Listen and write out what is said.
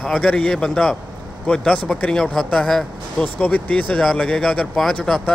अगर ये बंदा कोई 10 बकरियां उठाता है तो उसको भी 30,000 लगेगा, अगर 5 उठाता।